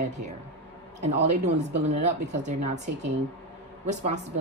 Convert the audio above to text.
Here. And all they're doing is building it up because they're not taking responsibility.